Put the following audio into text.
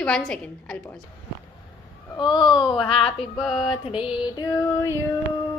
One second, I'll pause. Oh, happy birthday to you.